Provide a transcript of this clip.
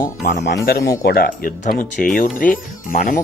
మనమందరము కూడా యుద్ధము చేయుది మనము.